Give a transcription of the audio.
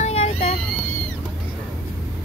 Nangyari, te?